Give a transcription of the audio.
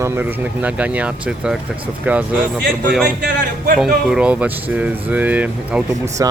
Mamy różnych naganiaczy, tak, taksówkarze, no próbują konkurować z autobusami.